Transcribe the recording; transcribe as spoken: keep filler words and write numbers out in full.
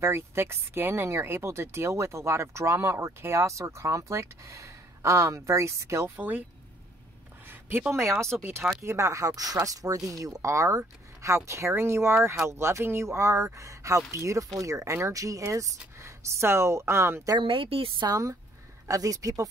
Very thick skin and you're able to deal with a lot of drama or chaos or conflict um, very skillfully. People may also be talking about how trustworthy you are, how caring you are, how loving you are, how beautiful your energy is. So um, there may be some of these people.